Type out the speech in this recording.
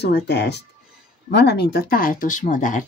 Ezt, valamint a táltos madár.